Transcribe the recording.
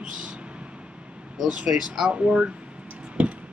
Those face outward.